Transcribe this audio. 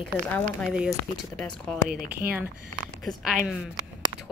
Because I want my videos to be to the best quality they can, because I'm